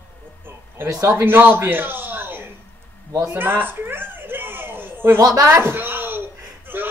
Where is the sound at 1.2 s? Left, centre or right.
Right.